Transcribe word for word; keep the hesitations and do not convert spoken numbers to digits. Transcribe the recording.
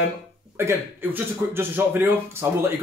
Um, again, it was just a quick, just a short video, so I will let you go.